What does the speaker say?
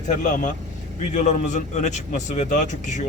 Yeterli ama videolarımızın öne çıkması ve daha çok kişiye